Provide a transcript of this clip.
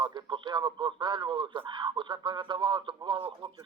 Постійно прострелювалося, оце передавалося, бувало, хлопці.